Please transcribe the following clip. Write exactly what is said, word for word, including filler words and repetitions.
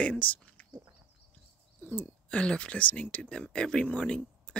I love listening to them every morning.